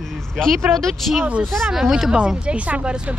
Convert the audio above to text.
Que produtivos. Muito bom. Assim, agora.